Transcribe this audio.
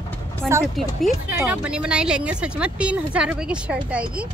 150 rupees. Shirt आप बनी बनाई लेंगे, सच में 3000 रुपये की शर्ट आएगी।